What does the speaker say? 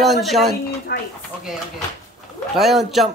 On, Sean. New tights. Okay. Try on, jump.